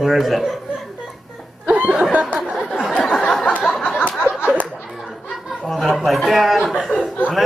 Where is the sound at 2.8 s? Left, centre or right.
Centre.